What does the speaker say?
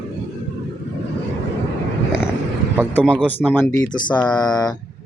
Yan. Pag tumagos naman dito sa